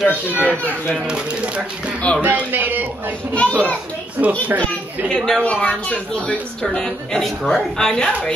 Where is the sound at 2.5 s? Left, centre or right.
Right.